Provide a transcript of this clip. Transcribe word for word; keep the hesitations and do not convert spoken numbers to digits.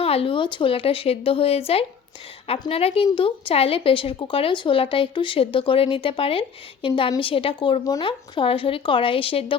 আলু ও ছোলাটা সেদ্ধ হয়ে যায়। আপনারা কিন্তু চাইলে প্রেশার কুকারেও ছোলাটা একটু সেদ্ধ করে নিতে পারেন, কিন্তু আমি সেটা করব না, সরাসরি কড়াইয়ে সেদ্ধ।